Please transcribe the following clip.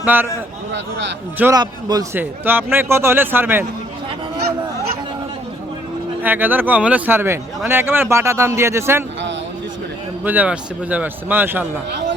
আপনার জোড়া বলছে, তো আপনি কত হলে ছাড়বেন? 1000 কম হলে ছাড়বেন, মানে একেবারে বাটা দাম দিয়ে দিয়েছেন। বুঝতে পারছি, বুঝতে পারছি, মাশাআল্লাহ।